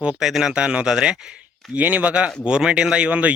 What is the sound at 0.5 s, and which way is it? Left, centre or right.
Speech, right.